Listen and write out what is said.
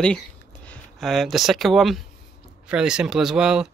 The second one, fairly simple as well.